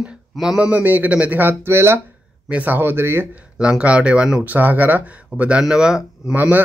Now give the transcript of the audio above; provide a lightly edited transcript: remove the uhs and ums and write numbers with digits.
මමම මේකට මැදිහත් වෙලා මේ සහෝදරිය ලංකාවට එවන්න උත්සාහ කරා. ඔබ දන්නවා මම.